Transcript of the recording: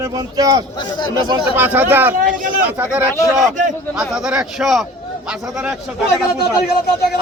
49, 49, 5000, 5100, 5100, 5100।